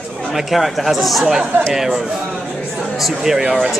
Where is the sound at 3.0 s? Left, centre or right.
Centre.